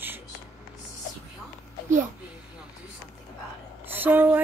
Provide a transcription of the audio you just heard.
Yeah. So.